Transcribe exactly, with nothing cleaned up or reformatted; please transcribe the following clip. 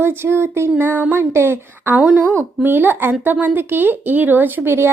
రోజు తిన్నామంటే. అవును, మీలో ఎంతమందికి ఈరోజు బిర్యానీ?